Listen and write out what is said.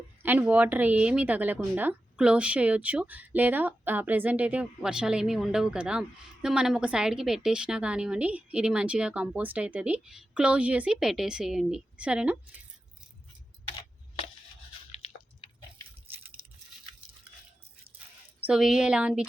And water ఏమీ తగలకుండా close చేయొచ్చు. లేదా ప్రెజెంట్ అయితే వర్షాలు ఏమీ ఉండవు కదా, సో మనం ఒక సైడ్కి పెట్టేసినా కానివ్వండి, ఇది మంచిగా కంపోస్ట్ అవుతుంది. క్లోజ్ చేసి పెట్టేసేయండి, సరేనా? సో వీడియో ఎలా అనిపించింది?